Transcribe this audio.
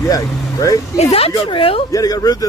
Yeah, right? Is that true? Yeah, they got rid of the